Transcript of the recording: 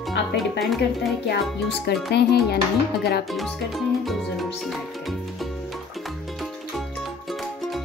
आप पे डिपेंड करता है कि आप यूज़ करते हैं या नहीं। अगर आप यूज़ करते हैं तो ज़रूर इसमें ऐड करें।